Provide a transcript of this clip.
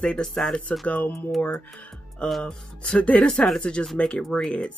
They decided to go more of, so they decided to just make it red.